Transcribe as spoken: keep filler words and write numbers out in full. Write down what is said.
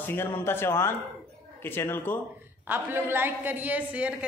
Singer ममता चौहान के channel को आप लोग लाइक करिए, शेयर करिए।